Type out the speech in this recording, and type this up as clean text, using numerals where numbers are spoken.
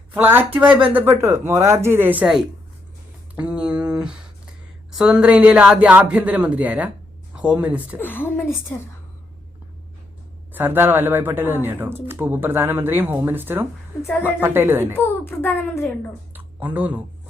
ഫ്ലാറ്റുമായി ബന്ധപ്പെട്ട് മൊറാർജി ദേശായി. സ്വതന്ത്ര ഇന്ത്യയിലെ ആദ്യ ആഭ്യന്തരമന്ത്രി ആരാ? Home minister. Home minister. Sardar Vallabhbhai Patel തന്നെ കേട്ടോ. ഇപ്പൊ ഉപപ്രധാനമന്ത്രിയും ഹോം മിനിസ്റ്ററും പട്ടേൽ തന്നെ. ഇപ്പോ പ്രധാനമന്ത്രി ഉണ്ടോ? ഉണ്ടോന്നോ?